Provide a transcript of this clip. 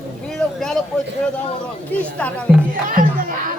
கீழே மேல போய் கீழே தான் வருவாங்க.